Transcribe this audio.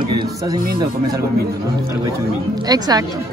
Porque estás en Mindo, comes algo en Mindo, ¿no? Algo hecho en Mindo. Exacto.